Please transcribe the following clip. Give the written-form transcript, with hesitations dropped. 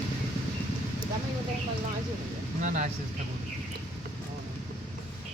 না না, আসছে ঠাকুর।